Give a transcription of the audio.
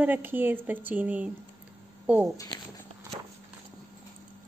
रखी है इस बच्ची ने। ओ।